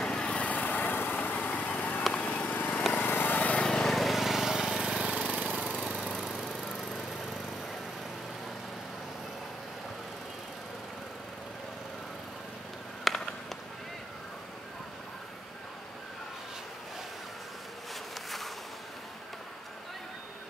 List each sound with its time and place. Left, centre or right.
0.0 s vehicle: centre
0.6 s vehicle: left
2.1 s a sound: left
2.9 s vehicle: left
3.3 s lawn mower: left
3.6 s lawn mower: centre
3.9 s lawn mower: centre; by 5.4 s right
5.4 s lawn mower: centre
6.7 s a sound: centre
13.0 s a sound: centre